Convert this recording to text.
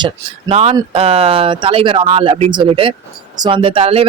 நான் தலைவர் ஆனால் அப்படின்னு சொல்லிட்டு. ஸோ அந்த தலைவர்.